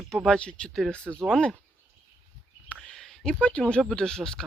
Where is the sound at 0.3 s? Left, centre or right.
Centre.